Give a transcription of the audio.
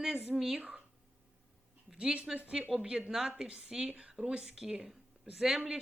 Не зміг в дійсності об'єднати всі руські землі.